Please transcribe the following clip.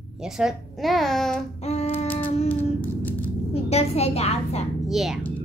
Yes or no? Don't say the answer. Yeah.